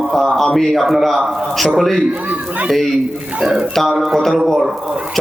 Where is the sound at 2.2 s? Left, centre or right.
Right.